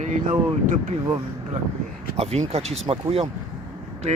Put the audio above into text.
No, to piwo brakuje. A winka ci smakują?